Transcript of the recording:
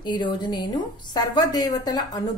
ఈరోజు నేను సర్వదేవతల.